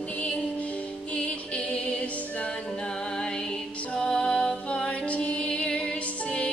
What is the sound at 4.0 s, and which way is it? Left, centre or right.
Music, centre.